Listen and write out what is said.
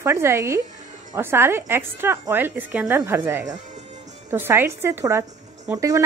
फट जाएगी और सारे एक्स्ट्रा ऑयल इसके अंदर भर जाएगा। तो साइड से थोड़ा मोटी बना।